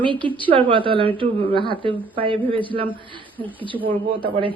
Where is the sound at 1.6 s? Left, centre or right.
Centre.